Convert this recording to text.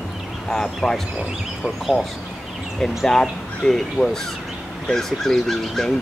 price point for cost. And that it was basically the main